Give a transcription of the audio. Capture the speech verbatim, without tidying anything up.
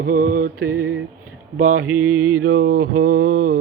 হতে বাহির।